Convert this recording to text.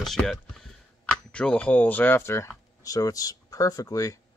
Just yet. Drill the holes after, so it's perfectly.